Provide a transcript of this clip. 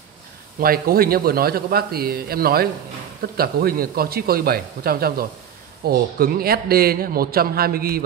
Ngoài cấu hình em vừa nói cho các bác thì em nói tất cả cấu hình có chip Core i7 100% rồi. Ổ cứng SD nhé, 120 GB.